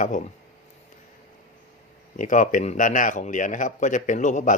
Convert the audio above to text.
ครับผม นี่ก็เป็นด้านหน้าของเหรียญนะครับ ก็จะเป็นรูปพระบาท